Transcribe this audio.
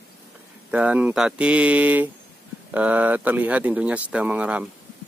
Dan tadi terlihat induknya sedang mengeram.